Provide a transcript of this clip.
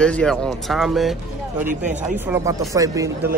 Jersey on time, man. Yo, D Banks, how you feel about the flight being delayed?